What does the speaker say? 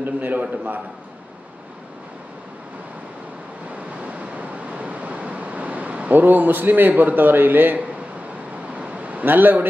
நிலவட்டுமாக. ஒரு முஸ்லிமை பொறுத்தவரையிலே நல்ல